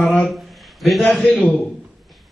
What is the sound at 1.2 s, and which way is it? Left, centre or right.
Speech, centre.